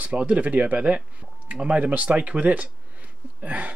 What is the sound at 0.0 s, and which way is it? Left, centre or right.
Speech, right.